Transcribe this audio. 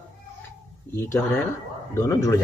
ये क्या हो जाएगा, दोनों जुड़ जाएगा।